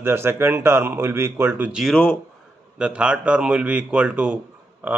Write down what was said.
The second term will be equal to 0. The third term will be equal to